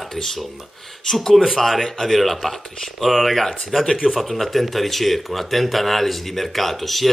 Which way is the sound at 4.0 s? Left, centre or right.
Centre.